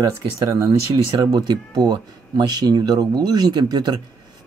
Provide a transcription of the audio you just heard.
Ленинградская сторона. Начались работы по мощению дорог булыжником. Петр